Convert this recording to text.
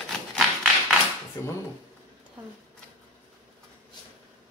Tá filmando, amor? Tá.